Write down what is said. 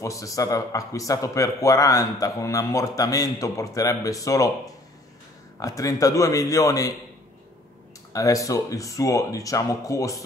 Fosse stato acquistato per 40, con un ammortamento porterebbe solo a 32 milioni adesso il suo, diciamo, costo.